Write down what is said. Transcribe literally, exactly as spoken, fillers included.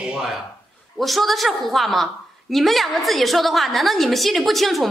胡话呀？我说的是胡话吗？你们两个自己说的话，难道你们心里不清楚吗？